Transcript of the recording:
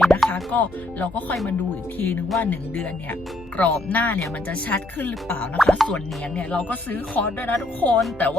นะคะ ก็เราก็ค่อยมาดูอีกทีนึงว่า 1 เดือนเนี่ยกรอบหน้าเนี่ยมันจะชัดขึ้นหรือเปล่านะคะ ส่วนเหนียงเนี่ยเราก็ซื้อคอร์สด้วยนะทุกคนแต่